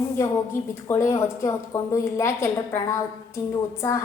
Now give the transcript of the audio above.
ರೂಮ್ಗೆ ಹೋಗಿ ಬಿದ್ಕೊಳ್ಳೆ ಹೊದಿಕೆ ಹೊದ್ಕೊಂಡು ಇಲ್ಯಾಕೆ ಎಲ್ರ ಪ್ರಾಣ ತಿಂದು ಉತ್ಸಾಹ.